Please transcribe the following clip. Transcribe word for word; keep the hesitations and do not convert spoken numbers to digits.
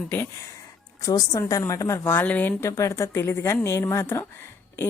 అంటే చూస్తుంటాను అనమాట. మరి వాళ్ళు ఏంటో పెడతా తెలియదు, కానీ నేను మాత్రం.